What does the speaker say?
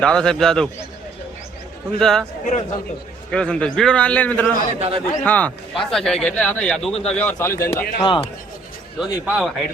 दादासाहेब जाधव. तुमचा किरण संतोष बीडून आणले मित्रांनो. हा. पाच सहा शेळ्या घेतल्या. आता या दोघांचा व्यवहार चालू आहे त्यांचा. दोघी पहा हाईट.